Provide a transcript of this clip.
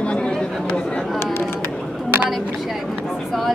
ತುಂಬಾ ಖುಷಿ ಆಯಿತು. This is all.